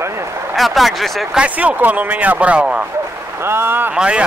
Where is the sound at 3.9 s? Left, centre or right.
Centre.